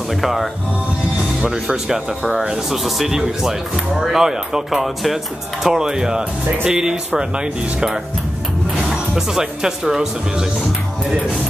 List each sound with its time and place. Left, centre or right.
0.2 s speech: centre
1.4 s speech: centre